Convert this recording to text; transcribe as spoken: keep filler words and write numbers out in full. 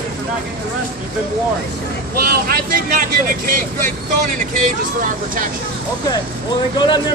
For not getting arrested, you've been warned. Well, I think not getting a cage, like thrown in a cage is for our protection. Okay, well then go down there.